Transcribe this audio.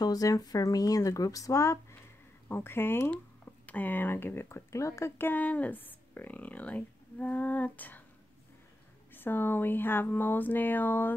Chosen for me in the group swap. Okay, and I'll give you a quick look again. Let's bring it like that. So we have Moze Nails.